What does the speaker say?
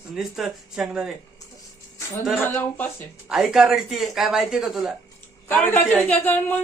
नुसतं शेंगदाणे. मला उपास आहे. आई का रडतीये काय माहितीये का तुला? का काय रडतीये आई? त्याचा?